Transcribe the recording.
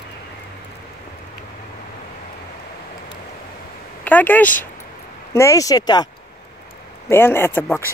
Kijk eens. Nee, zitten. Ben je een ettenbak?